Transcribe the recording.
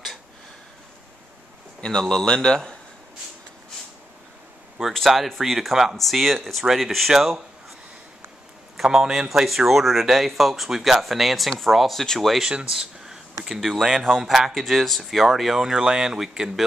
In the Lalinda. We're excited for you to come out and see it. It's ready to show. Come on in, place your order today, folks. We've got financing for all situations. We can do land home packages. If you already own your land, we can build.